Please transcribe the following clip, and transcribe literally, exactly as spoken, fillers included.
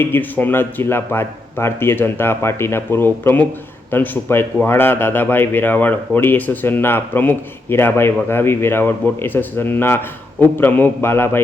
ગીર સોમનાથ જિલ્લા ભારતીય જનતા પાર્ટીના પૂર્વ ઉપપ્રમુખ ધનસુખભાઈ કુહાડા, દાદાભાઈ, વેરાવળ હોડી એસોસિએશનના પ્રમુખ હીરાભાઈ વઘાવી, વેરાવળ બોટ એસોસિએશનના ઉપપ્રમુખ બાલાભાઈ.